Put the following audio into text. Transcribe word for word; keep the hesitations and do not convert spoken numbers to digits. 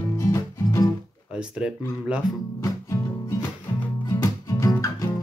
Als Treppen laufen.